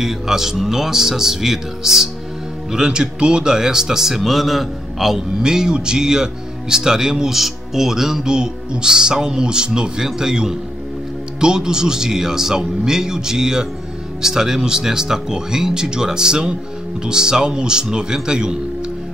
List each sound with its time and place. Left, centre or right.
0.0 s speech: centre
5.4 s speech: centre